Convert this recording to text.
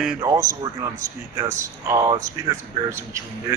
And also working on the speed test comparison between this.